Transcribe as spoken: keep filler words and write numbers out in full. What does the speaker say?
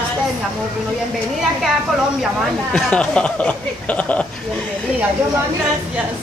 Usted, mi amor, bueno, bienvenida aquí a Colombia, mami. Bienvenida, yo, mami. Gracias.